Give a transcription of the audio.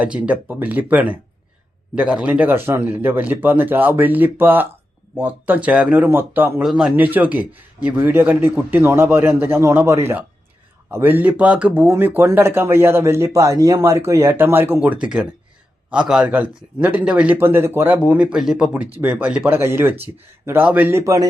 എന്റെ വല്യപ്പയാണ്, എന്റെ കരളിന്റെ കഷ്ണമാണ് എന്റെ വല്യപ്പ എന്ന് വെച്ചാൽ. ആ വല്യപ്പ മൊത്തം ചേകനൂർ മൊത്തം നിങ്ങളൊന്ന് അന്വേഷിച്ച് നോക്കി. ഈ വീഡിയോ കണ്ടിട്ട് ഈ കുട്ടി നുണ പറയാ എന്താ? ഞാൻ നുണ പറയില്ല. ആ വല്യപ്പാക്ക് ഭൂമി കൊണ്ടടക്കാൻ വയ്യാതെ വല്യപ്പ അനിയന്മാർക്കും ഏട്ടന്മാർക്കും കൊടുത്തിരിക്കുകയാണ് ആ കാലത്ത്. എന്നിട്ട് എന്റെ വല്യപ്പ എന്താ ചെയ്ത്? കുറേ ഭൂമി വല്യപ്പ പിടിച്ച് വല്യപ്പയുടെ കയ്യിൽ വെച്ച്. എന്നിട്ട് ആ വല്യപ്പാണ്.